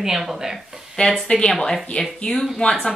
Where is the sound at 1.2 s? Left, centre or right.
Left.